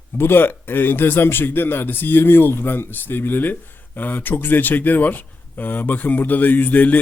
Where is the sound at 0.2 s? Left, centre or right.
Left.